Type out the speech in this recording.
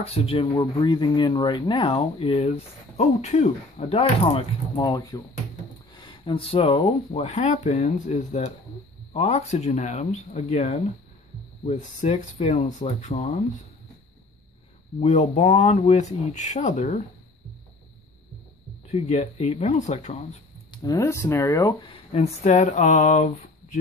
Oxygen we're breathing in right now is O2, a diatomic molecule. And so what happens is that oxygen atoms, again, with 6 valence electrons, will bond with each other to get 8 valence electrons. And in this scenario, instead of